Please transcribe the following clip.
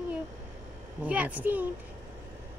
You got steamed.